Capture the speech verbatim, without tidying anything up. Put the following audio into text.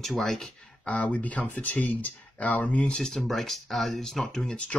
To ache, uh, we become fatigued, our immune system breaks, uh, it's not doing its job.